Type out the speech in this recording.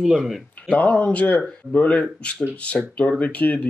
Bulamıyorum. Daha önce böyle işte sektördeki